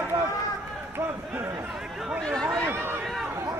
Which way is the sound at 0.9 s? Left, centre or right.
Right.